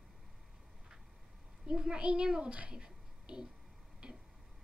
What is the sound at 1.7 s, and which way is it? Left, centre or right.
A child's voice, right.